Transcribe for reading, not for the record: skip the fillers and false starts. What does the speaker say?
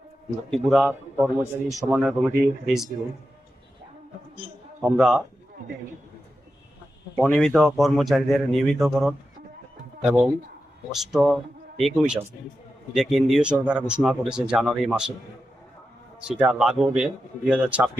ত্রিপুরা কর্মচারী সমন্বয় কমিটি দেশ ব্যুরো আমরা অনিয়মিত কর্মচারীদের নিয়মিতকরণ এবং ষষ্ঠ পে কমিশন, যেটা কেন্দ্রীয় সরকার ঘোষণা করেছে জানুয়ারি মাসে, সেটা লাগু হবে 2026।